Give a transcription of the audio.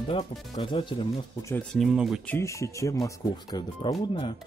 Да, по показателям у нас получается немного чище, чем московская водопроводная.